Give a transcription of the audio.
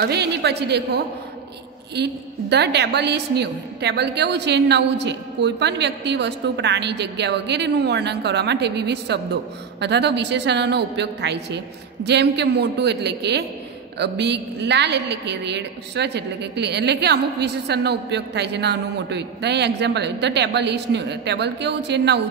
હવે એની પછી દેખો, The table is new. Table કેવું છે? નવું છે. કોઈપણ વ્યક્તિ, વસ્તુ, પ્રાણી, જગ્યા વગેરેનું વર્ણન કરવા માટે વિવિધ શબ્દો અથવા તો વિશેષણોનો ઉપયોગ થાય છે. જેમ કે મોટું એટલે કે બિગ, લાલ એટલે કે રેડ, સ્વચ્છ એટલે કે ક્લીન. એટલે કે અમુક વિશેષણનો ઉપયોગ થાય છે, નાનું, મોટું. તો example, The table is new. Table કેવું છે? નવું.